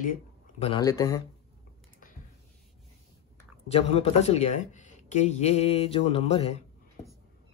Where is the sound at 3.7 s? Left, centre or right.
Left.